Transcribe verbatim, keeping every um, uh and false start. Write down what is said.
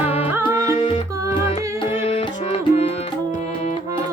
করে শুধু।